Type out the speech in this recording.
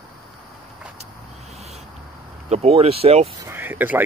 The board itself is like